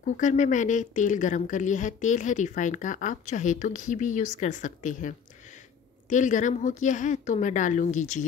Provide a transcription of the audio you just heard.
Cooker में मैंने तेल गरम कर लिया है। तेल है रिफाइंड का, आप चाहे तो घी भी यूज़ कर सकते हैं। तेल गरम हो गया है तो मैं डाल लूँगी जीरा।